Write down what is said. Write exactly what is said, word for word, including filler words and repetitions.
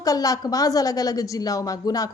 કલાકમાં જ અલગ અલગ જિલ્લાઓમાં ગુના.